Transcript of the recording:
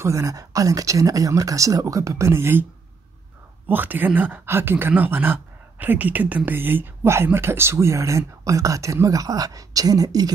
Koodana calanka China ayaa markaa sidaa uga babanayay. Wakhtigana hacking-ka noocana raggii ka dambeeyey waxay markaa isugu yeedheen oo ay qaateen magaca ah China Eagle.